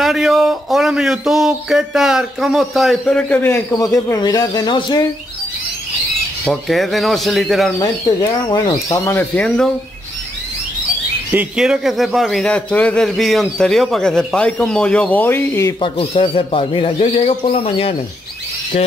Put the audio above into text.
Hola mi YouTube, ¿qué tal? ¿Cómo estáis? Espero que bien, como siempre, mirad de noche, porque es de noche literalmente ya, bueno, está amaneciendo. Y quiero que sepáis, mirad, esto es del vídeo anterior para que sepáis cómo yo voy y para que ustedes sepáis. Mira, yo llego por la mañana, que